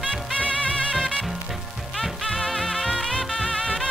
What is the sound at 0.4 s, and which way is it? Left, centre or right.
Music, centre.